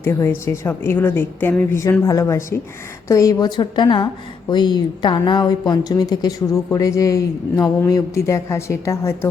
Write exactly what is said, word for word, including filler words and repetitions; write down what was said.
হয়েছে সব, এগুলো দেখতে আমি ভীষণ ভালোবাসি। তো এই বছরটা না ওই টানা ওই পঞ্চমী থেকে শুরু করে যে এই নবমী অবধি দেখা, সেটা হয়তো।